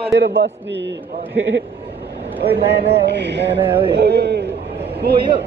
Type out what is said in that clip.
लिएर बस्ने। ओइ नयाँ नयाँ, ओइ नयाँ नयाँ, ओइ। को यो?